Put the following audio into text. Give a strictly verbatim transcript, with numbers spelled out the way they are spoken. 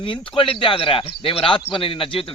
ನಿಂತ್ಕೊಳ್ಳಿದ್ದೆ ಆದರೆ ದೇವರ ಆತ್ಮನೇ ನಿನ್ನ ಜೀವಿತ.